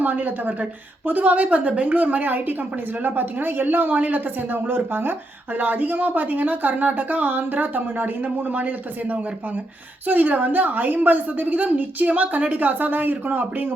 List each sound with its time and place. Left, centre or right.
0.0 s speech: right